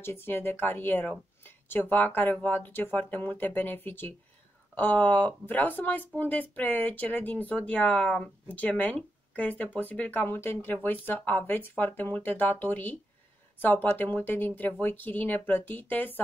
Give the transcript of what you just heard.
Ce ține de carieră, ceva care vă aduce foarte multe beneficii. Vreau să mai spun despre cele din zodia Gemeni, că este posibil ca multe dintre voi să aveți foarte multe datorii sau poate multe dintre voi chirii neplătite.